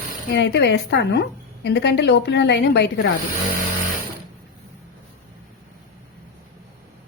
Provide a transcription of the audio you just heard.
నేనైతే వేస్తాను, ఎందుకంటే లోపల లైనింగ్ బయటకు రాదు.